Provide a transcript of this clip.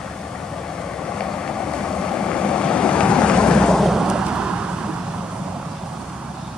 (no speech)